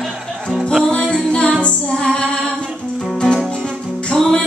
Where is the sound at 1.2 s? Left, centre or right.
Centre.